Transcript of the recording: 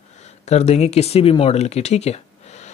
कर देंगे किसी भी मॉडल की, ठीक है।